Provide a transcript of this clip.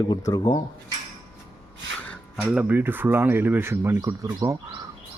கொடுத்துருக்கோம். நல்ல பியூட்டிஃபுல்லான எலிவேஷன் பண்ணி கொடுத்துருக்கோம்.